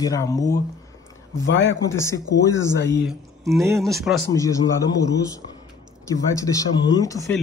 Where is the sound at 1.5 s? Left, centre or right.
Left.